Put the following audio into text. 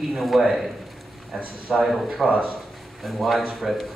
Eaten away at societal trust and widespread.